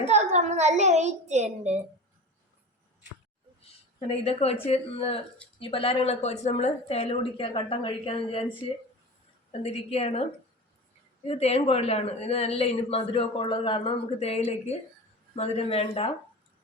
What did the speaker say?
നല്ല വെയിറ്റ് ഉണ്ട്. അങ്ങനെ ഇതൊക്കെ വെച്ച് ഈ പലഹാരങ്ങളൊക്കെ വെച്ച് നമ്മൾ തേയില കുടിക്കാൻ, കട്ടൻ കഴിക്കാമെന്ന് വിചാരിച്ച് വന്നിരിക്കുകയാണ്. ഇത് തേൻ കുഴലാണ്. ഇതിന് നല്ല ഇനി മധുരമൊക്കെ ഉള്ളത് കാരണം നമുക്ക് തേയിലയ്ക്ക് മധുരം വേണ്ട.